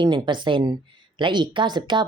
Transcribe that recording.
ยง 1%และอีก